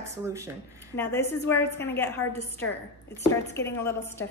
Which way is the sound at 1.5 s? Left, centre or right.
Centre.